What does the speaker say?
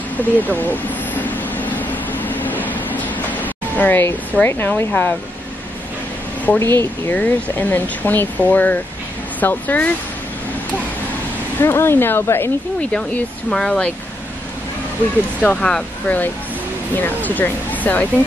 For the adults. All right, so right now we have 48 beers and then 24 seltzers. I don't really know, but anything we don't use tomorrow, like, we could still have for, like, you know, to drink. So I think